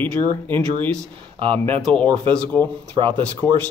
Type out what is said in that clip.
Major injuries, mental or physical, throughout this course.